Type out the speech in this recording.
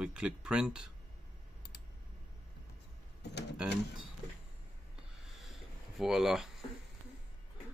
We click print and voila.